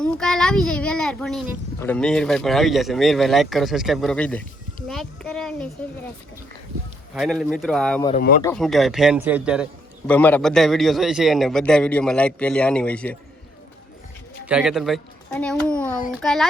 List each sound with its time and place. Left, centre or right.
0.0 s child singing: centre
1.8 s a man's voice: centre
7.2 s a man's voice: centre
8.1 s speech: left
8.4 s a man's voice: centre
14.4 s a child's voice: centre
15.9 s a child's voice: left
16.1 s a man's voice: centre